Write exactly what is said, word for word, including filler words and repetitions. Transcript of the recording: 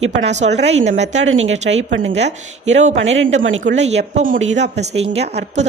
இப்போ நான் சொல்கிற இந்த மெத்தடை நீங்கள் ட்ரை பண்ணுங்கள். இரவு பன்னிரெண்டு மணிக்குள்ளே எப்போ முடியுதோ அப்போ செய்யுங்க. அற்புதம்.